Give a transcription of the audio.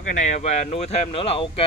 Cái này về nuôi thêm nữa là ok.